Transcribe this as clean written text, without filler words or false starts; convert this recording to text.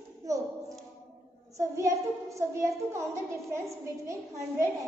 No. So we have to count the difference between 100.